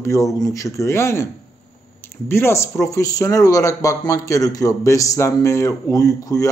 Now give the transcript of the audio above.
Bir yorgunluk çöküyor. Yani biraz profesyonel olarak bakmak gerekiyor beslenmeye, uykuya.